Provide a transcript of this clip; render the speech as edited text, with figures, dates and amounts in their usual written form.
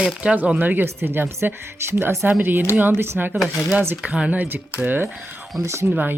Yapacağız, onları göstereceğim size. Şimdi Aselmira yeni uyandığı için arkadaşlar birazcık karnı acıktı. Onu da şimdi ben